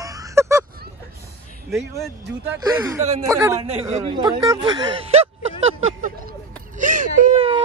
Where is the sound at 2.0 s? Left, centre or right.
Centre.